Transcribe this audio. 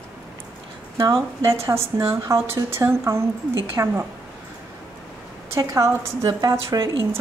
Now let us learn how to turn on the camera. Take out the battery in the